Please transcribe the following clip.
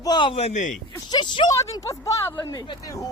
Позбавлений! Ще що він позбавлений?